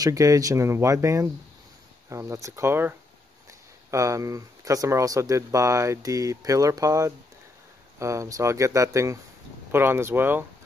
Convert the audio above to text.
Gauge and then wideband. That's the car. Customer also did buy the Pillarpod, so I'll get that thing put on as well.